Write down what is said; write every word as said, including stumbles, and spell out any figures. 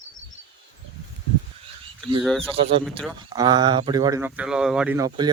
તમે જોઈ શકો છો મિત્રો, આ આપણી વાડીનો પેલો વાડીનો ફૂલ.